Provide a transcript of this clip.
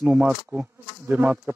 матку, де матка.